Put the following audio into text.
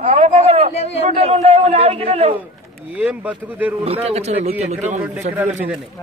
ఒక్కొక్కరు డ్యూటీలు ఉండవు, నావికిలు లేవు. ఏం బతుకు తెరువు ఉన్నా ఎకరం 2 ఎకరాల మీదనే.